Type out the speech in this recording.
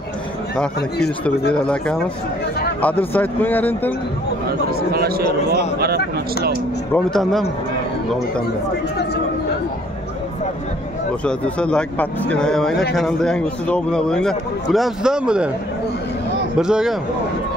Narxini kelishtirib beradi akamiz. Adres aytib qo'ying, orientir. Adres Qalasho'rboq, Arabxona qishlog'i. Romitandanmi? Romitandan. O'sha do'stlar, like, подписка ayamanglar, kanalda yangi bo'lsangiz obuna bo'linglar. Bular ham sizdanmi bular? Bir joygami?